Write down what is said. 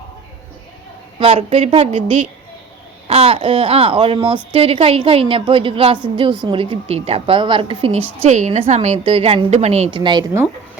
വർക്കൊരു പകുതി ഓൾമോസ്റ്റ് ഒരു കൈ കഴിഞ്ഞപ്പോൾ ഒരു ഗ്ലാസ് ജ്യൂസും കൂടി കിട്ടിയിട്ട്. അപ്പോൾ വർക്ക് ഫിനിഷ് ചെയ്യുന്ന സമയത്ത് ഒരു 2 മണിയായിട്ടുണ്ടായിരുന്നു.